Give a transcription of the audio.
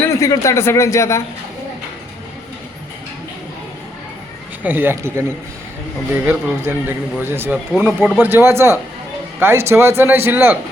ना तिकडे ताटं सगळ्यांचे आता. या ठिकाणी बेघर प्रभूजन ठिकाणी भोजन सेवा. पूर्ण पोटभर जेवायचं, काहीच ठेवायचं नाही शिल्लक.